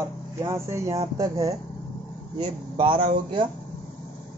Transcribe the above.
यहाँ से यहाँ तक है, ये 12 हो गया।